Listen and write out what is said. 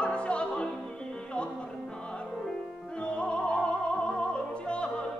Nunzio voglio tornar, Nunzio.